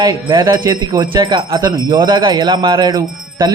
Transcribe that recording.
వేద చేతికి వచ్చాక అతను యోధాగా ఎలా మారాడు?